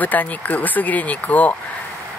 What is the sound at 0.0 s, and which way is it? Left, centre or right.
Speech, left.